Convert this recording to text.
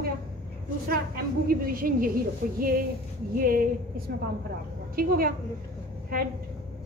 गया। दूसरा, एम्बू की पोजीशन यही रखो, ये इसमें काम खराब हुआ, ठीक हो गया। हेड।